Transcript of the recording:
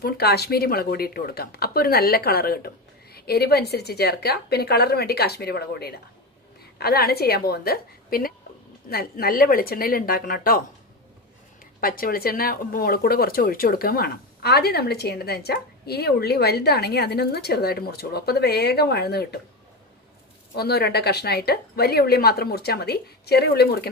Spoon Kashmiri മുളക് പൊടി ഇട്ട് കൊടുക്കാം. അപ്പോൾ ഒരു നല്ല കളർ കിട്ടും. എരിവ് അനുസരിച്ച് ചേർക്കുക. പിന്നെ കളറിന് വേണ്ടി കാശ്മീരി മുളക് പൊടി ഇടുക. അതാണ് ചെയ്യാൻ പോകുന്നത്. പിന്നെ നല്ല വെളിച്ചെണ്ണയിൽ ഉണ്ടാക്കണം കേട്ടോ. പച്ച വെളിച്ചെണ്ണ മുകളിൽ കൂടെ കുറച്ച് ഒഴിച്ചു കൊടുക്കുകയും വേണം. ആദ്യം നമ്മൾ ചെയ്യേണ്ടതെന്ന് വെച്ചാൽ ഈ ഉള്ളി വലുതാണെങ്കിൽ അതിനൊന്ന് ചെറുതായിട്ട് മുറിച്ചോളൂ. അപ്പോൾ അത് വേഗം വഴന്ന് കിട്ടും. ഒന്നോ രണ്ടോ കഷ്ണമായിട്ട് വലിയ ഉള്ളി മാത്രം മുറിച്ചാൽ മതി. ചെറിയ ഉള്ളി മുറിക്കണം.